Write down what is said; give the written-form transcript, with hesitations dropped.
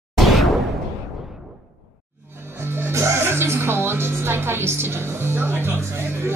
This is called Like I Used to Do.